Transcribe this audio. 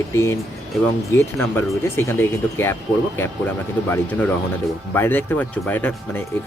10 এবং gate number রয়েছে, সেখান থেকে কিন্তু ক্যাব করবো। ক্যাব করে আমরা কিন্তু বাড়ির জন্য রওনা দেবো। বাইরে দেখতে পাচ্ছ, বাইরেটা মানে।